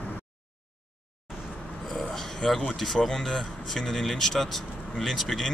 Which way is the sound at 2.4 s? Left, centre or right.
Centre.